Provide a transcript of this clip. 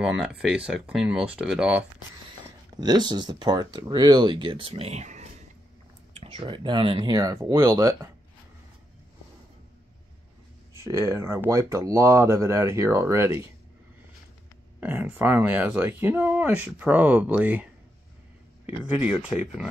On that face, I've cleaned most of it off. This is the part that really gets me. It's right down in here. I've oiled it. Shit, I wiped a lot of it out of here already. And finally I was like, you know, I should probably be videotaping.